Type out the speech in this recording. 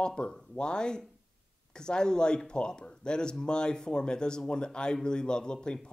Pauper. Why? Because I like Pauper. That is my format. That is the one that I really love. I love playing